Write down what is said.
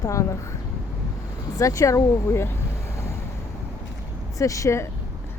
Фонтанах. Зачаровує. Це ще.